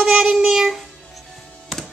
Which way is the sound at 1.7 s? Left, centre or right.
Centre.